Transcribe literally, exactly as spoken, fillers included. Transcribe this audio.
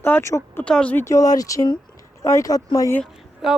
Daha çok bu tarz videolar için like atmayı ve